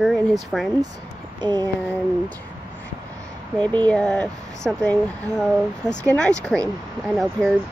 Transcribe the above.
And his friends, and maybe something of us getting ice cream. I know Perry.